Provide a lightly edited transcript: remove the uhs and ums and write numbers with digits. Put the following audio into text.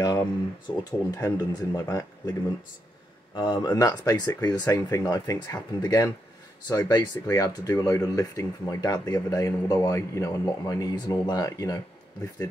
sort of torn tendons in my back, ligaments. And that's basically the same thing that I think's happened again. So basically I had to do a load of lifting for my dad the other day, and although I, you know, unlocked my knees and all that, you know, lifted.